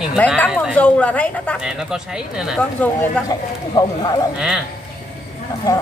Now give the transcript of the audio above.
Mẹ tắm con su là thấy nó tắm. Nè nó có sấy nữa nè. Con su người ta khùng hả luôn. Nè.